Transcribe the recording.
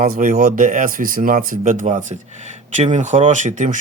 Назва його DS18B20. Чим він хороший? Тим,